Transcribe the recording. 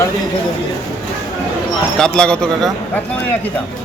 কাতলা কত কাকা? কাতলা ওই একই দাম।